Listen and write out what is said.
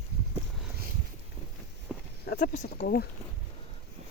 А це посадкова.